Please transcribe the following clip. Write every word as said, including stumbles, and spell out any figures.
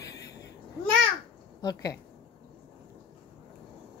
No. Okay.